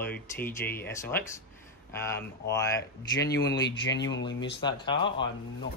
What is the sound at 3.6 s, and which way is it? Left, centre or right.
Speech, left.